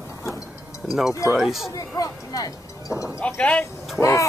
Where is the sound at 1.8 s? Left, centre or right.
Left.